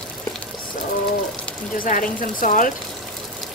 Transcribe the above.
So I'm just adding some salt.